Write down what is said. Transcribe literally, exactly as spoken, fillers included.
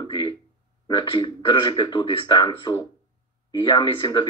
Znači, držite tu distancu i ja mislim da bi